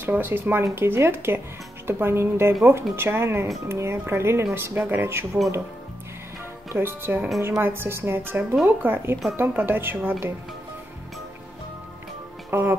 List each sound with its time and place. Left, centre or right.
0.1 s speech: right
6.7 s speech: right
12.4 s music: right